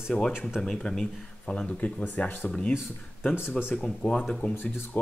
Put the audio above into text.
Ser ótimo também para mim, falando o que que você acha sobre isso, tanto se você concorda como se discorda.